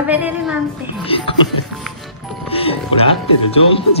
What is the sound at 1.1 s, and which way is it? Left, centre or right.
Speech, centre.